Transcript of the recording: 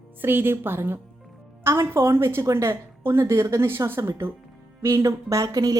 ശ്രീദേവ് പറഞ്ഞു. അവൻ ഫോൺ വെച്ചുകൊണ്ട് ഒന്ന് ദീർഘനിശ്വാസം വിട്ടു. വീണ്ടും ബാൽക്കണിയിലെ.